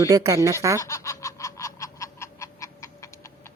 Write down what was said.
ด้วยกันนะคะ